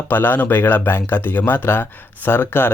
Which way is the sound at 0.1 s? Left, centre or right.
Left.